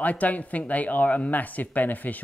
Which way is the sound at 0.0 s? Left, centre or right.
Left.